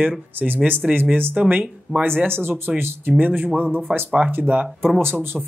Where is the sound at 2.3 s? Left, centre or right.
Right.